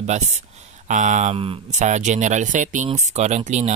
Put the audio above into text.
Sa general settings, currently.